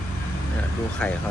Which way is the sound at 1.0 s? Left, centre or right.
Centre.